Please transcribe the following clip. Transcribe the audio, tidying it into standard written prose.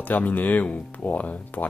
Terminer ou pour